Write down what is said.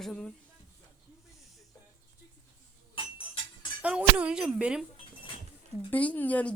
Başladım. Yani oyun oynayacağım, benim beyin yani.